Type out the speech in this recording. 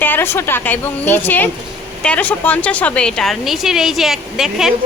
1300 টাকা। এবং নিচে 1350 হবে এটা। আর নিচের এই যে দেখেন।